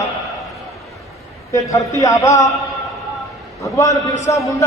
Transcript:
ते धरती आबा भगवान बिरसा मुंडा.